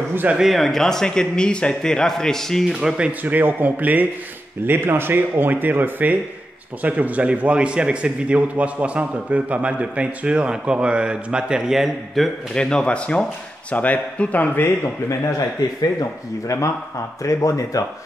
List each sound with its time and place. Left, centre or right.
0.1 s speech: right
0.4 s speech: centre
2.8 s a man's voice: centre
3.1 s a man's voice: right; by 12.3 s centre
12.5 s speech: centre; by 14.9 s left
15.8 s speech: left